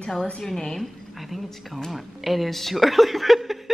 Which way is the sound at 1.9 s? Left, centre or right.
Centre.